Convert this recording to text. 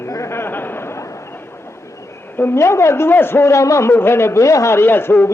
မျောက်က သူကဆိုတာမှမဟုတ်ဖဲနဲ့ ဘေးဟာတွေကဆို